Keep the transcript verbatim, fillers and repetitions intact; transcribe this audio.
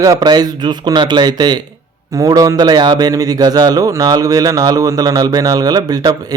Price చూసుకున్నట్లయితే మూడు వందల యాభై ఎనిమిది గజాలు నాలుగు వేల నాలుగు వందల నలభై నాలుగు గల బిల్టప్.